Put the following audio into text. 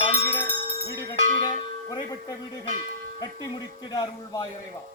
வாங்கிட, வீடு கட்டிட, குறைபட்ட வீடுகள் கட்டி முடித்திட அருள்வாய் இறைவா.